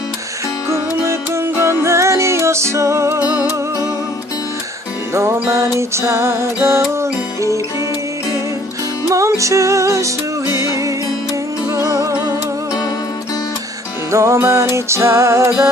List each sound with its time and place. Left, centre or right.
1.0 s music: right
3.2 s music: right
5.1 s music: right
9.0 s music: right
11.7 s music: right
14.1 s music: right